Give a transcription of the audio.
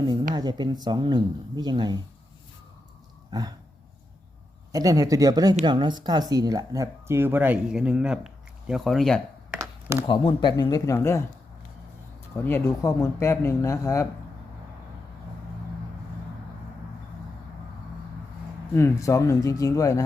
1น่าจะเป็น21หรือยังไง อ่ะ แอดเดนให้ตัวเดียวไปเลยพี่น้องเนาะ94นี่แหละนะครับจือบ่ได้อีกอันหนึงนะครับ เดี๋ยวขออนุญาตเบิ่งข้อมูลแป๊บหนึ่งเด้อพี่น้องเด้อ ขออนุญาตดูข้อมูลแป๊บหนึ่งนะครับ 21จริง ๆ ด้วยนะ